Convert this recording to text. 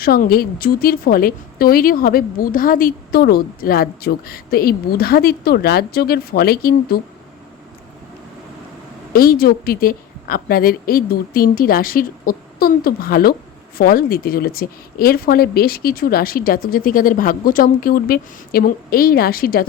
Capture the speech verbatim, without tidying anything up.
সঙ্গে জুতির ফলে তৈরি হবে বুধাদিত্য রাজযোগ। তো এই বুধাদিত্য রাজযোগের ফলে কিন্তু এই যোগটিতে আপনাদের এই দু তিনটি রাশির অত্যন্ত ভালো ফল দিতে চলেছে। এর ফলে বেশ কিছু রাশির জাতক জাতিকাদের ভাগ্য চমকে উঠবে এবং এই রাশির জাতক।